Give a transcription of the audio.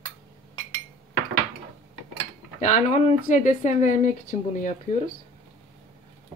Yani onun içine desen vermek için bunu yapıyoruz.